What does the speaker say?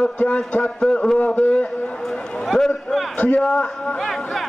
O'tgan katta uloqni bir tuya.